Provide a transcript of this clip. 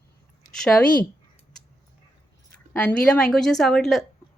श्रावी, अन्वीला mango juice आवडलं.